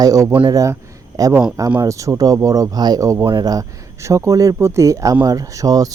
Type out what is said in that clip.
ও বোনেরা এবং আমার ছোট বড় ভাই ও বোনেরা, সকলের প্রতি আমার সহজ।